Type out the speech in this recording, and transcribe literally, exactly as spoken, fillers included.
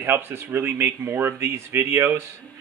It helps us really make more of these videos.